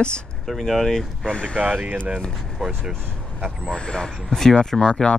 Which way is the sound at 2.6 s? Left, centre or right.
Centre.